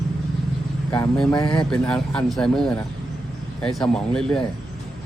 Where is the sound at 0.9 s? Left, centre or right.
Centre.